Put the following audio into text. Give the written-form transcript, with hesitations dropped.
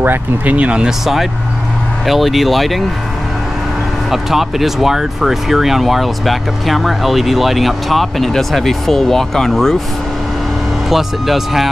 Rack and pinion on this side. LED lighting. Up top, it is wired for a Furrion wireless backup camera, LED lighting up top, and it does have a full walk-on roof. Plus, it does have